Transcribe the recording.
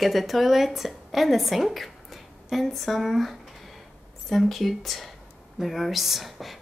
Got a toilet and a sink and some cute mirrors.